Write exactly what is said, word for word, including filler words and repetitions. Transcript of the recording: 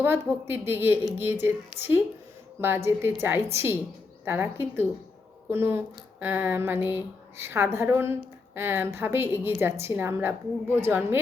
ভগবত ভক্তির দিকে এগিয়ে যাচ্ছি বা যেতে চাইছি, তারা কিন্তু কোনো মানে সাধারণ ভাবেই এগিয়ে যাচ্ছি না। আমরা পূর্ব জন্মে।